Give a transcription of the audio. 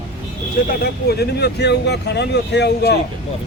تے تہاڈا بھوجن وی اوتھے آؤ گا، کھانا وی اوتھے آؤ گا۔